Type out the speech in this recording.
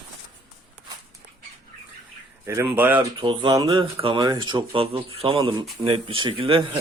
Elim bayağı bir tozlandı. Kamerayı çok fazla tutamadım net bir şekilde.